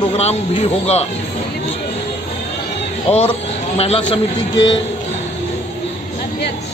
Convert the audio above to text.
Programme भी होगा और महिला समिति के।